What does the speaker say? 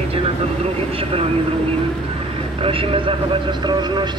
Jedzie na tor drugi przy peronie drugim. Prosimy zachować ostrożność.